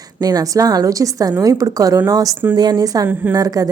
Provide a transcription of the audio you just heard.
నేను అసలు ఆలోచిస్తాను, ఇప్పుడు కరోనా వస్తుంది అనేసి అంటున్నారు కదా.